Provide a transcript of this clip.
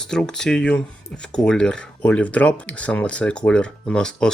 Інструкцією в колір Olive Drab. Саме цей колір у нас.